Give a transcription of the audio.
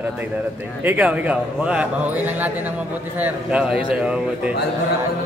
Darating, darating. Ikaw. Baka. Bahuin lang natin ng mabuti, sir. Oo, isa mabuti.